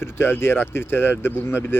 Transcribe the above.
Spiritüel diğer aktivitelerde bulunabilir.